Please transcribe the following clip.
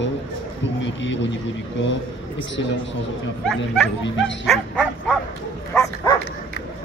Pour mûrir au niveau du corps. Excellent, sans aucun problème aujourd'hui. Merci beaucoup.